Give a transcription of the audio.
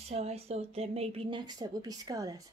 So I thought that maybe next up would be Scarlett.